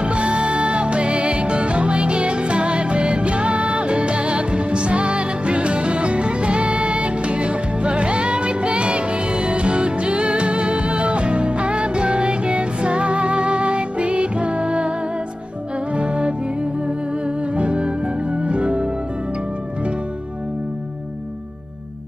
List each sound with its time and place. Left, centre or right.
0.0 s music: right
17.6 s music: right